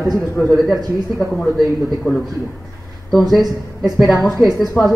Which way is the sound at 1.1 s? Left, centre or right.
Centre.